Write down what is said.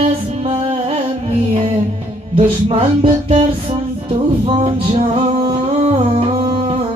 از مرمیه دشمن بترسم طوفان جان.